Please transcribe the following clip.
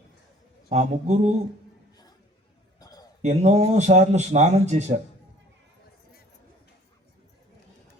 ఆ ముగ్గురు ఎన్నోసార్లు స్నానం చేశారు.